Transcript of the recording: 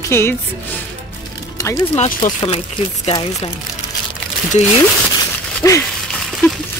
Kids. I use Matchbox for my kids, guys. Like, do you?